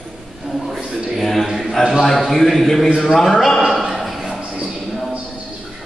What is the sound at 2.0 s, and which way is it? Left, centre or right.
A man's voice, centre.